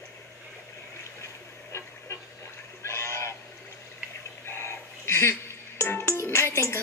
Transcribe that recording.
You might think.